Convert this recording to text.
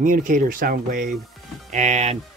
Communicator Soundwave, and